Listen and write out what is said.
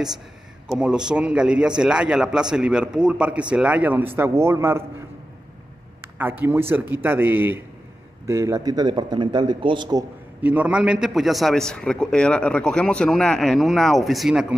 Como lo son Galería Celaya, la Plaza de Liverpool, Parque Celaya, donde está Walmart, aquí muy cerquita de la tienda departamental de Costco. Y normalmente, pues ya sabes, recogemos en una oficina.